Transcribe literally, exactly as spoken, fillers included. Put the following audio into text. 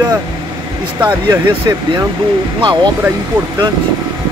Estaria recebendo uma obra importante.